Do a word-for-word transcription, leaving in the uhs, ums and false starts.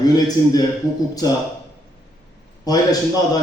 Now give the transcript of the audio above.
Yönetimde, hukukta, paylaşımda adalet.